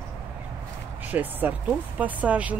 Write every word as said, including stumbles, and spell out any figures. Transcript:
Шесть сортов посажено.